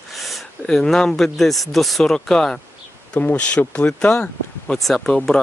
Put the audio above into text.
Нам би десь до 40, тому що плита, оця П-образна,